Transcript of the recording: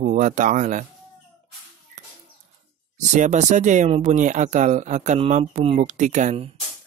Wa Ta'ala. Siapa saja yang mempunyai akal akan mampu membuktikan.